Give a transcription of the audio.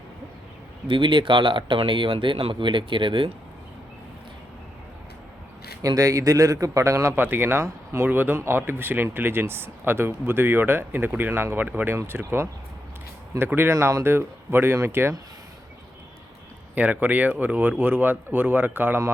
விவிலிய கால அட்டவணையை வந்து நமக்கு விளக்கிறது. இதில் இருக்க படங்கள்லாம் பார்த்திங்கன்னா முழுவதும் ஆர்டிஃபிஷியல் இன்டெலிஜென்ஸ் அது உதவியோடு இந்த குடிலை நாங்கள் வடிவமைச்சிருக்கோம். இந்த குடிலை நான் வந்து வடிவமைக்க ஏறக்குறைய ஒரு வார காலமாக.